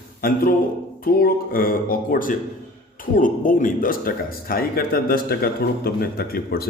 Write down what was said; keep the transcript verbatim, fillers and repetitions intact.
અંતરો થોડોક ઓકવર્ડ છે, થોડુંક, બહુ નહીં, દસ ટકા, સ્થાયી કરતાં દસ ટકા થોડુંક તમને તકલીફ પડશે.